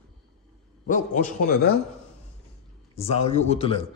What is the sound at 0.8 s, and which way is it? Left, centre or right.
Speech, left.